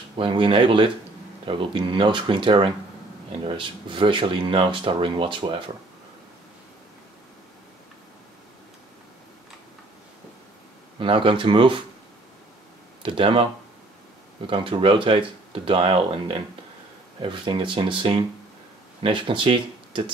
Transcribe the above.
When we enable it, there will be no screen tearing and there is virtually no stuttering whatsoever. We're now going to move the demo. We're going to rotate the dial and then everything that's in the scene. And as you can see, that